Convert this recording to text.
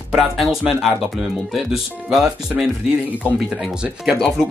Praat Engels met een aardappel in mijn mond, hè. Dus wel even ter mijn verdediging, ik kan beter Engels, hè. Ik heb de afgelopen